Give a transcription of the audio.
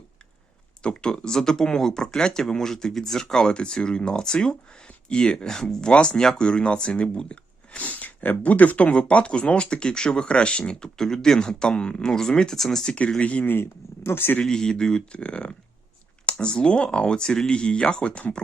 Тобто за допомогою прокляття ви можете відзеркалити цю руйнацію, і у вас ніякої руйнації не буде. Буде в тому випадку, знову ж таки, якщо ви хрещені. Тобто людина там, ну, розумієте, це настільки релігійний, ну, всі релігії дають зло, а оці релігії Яхве там.